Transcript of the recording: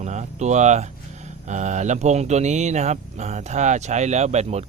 นะตัว ลำโพงตัวนี้นะครับถ้าใช้แล้วแบตหมด